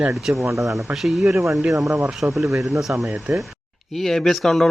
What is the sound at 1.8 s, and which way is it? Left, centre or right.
Speech, right.